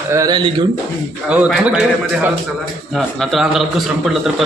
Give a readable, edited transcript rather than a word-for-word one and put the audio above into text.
Rally घेऊन. हो, थांबा की. पायऱ्यामध्ये हळू चला. हां, नंतर अंधारात घसरून पडलं तर.